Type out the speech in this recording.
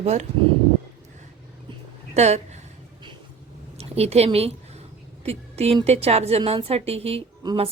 तर इथे मी 3 ते 4 जणांसाठी ही.